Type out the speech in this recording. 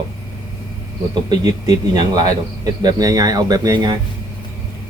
บ่ต้องไปยึดติดอีหยังหลายดอกเฮ็ดแบบง่ายๆเอาแบบง่ายๆ